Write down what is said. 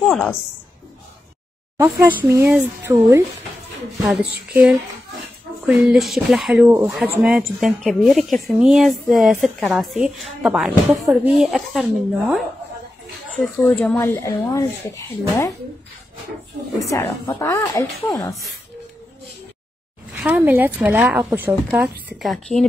1500. مفرش ميز تول، هذا الشكل كلش شكله حلو وحجمه جدا كبير، يكفي ميز 6 كراسي. طبعا متوفر به أكثر من لون، شوفوا جمال الألوان شقد حلوة، وسعر القطعة 1500. حاملة ملاعق وشوكات وسكاكين.